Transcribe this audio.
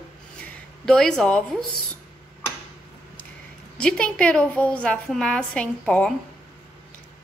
2 ovos. De tempero eu vou usar fumaça em pó.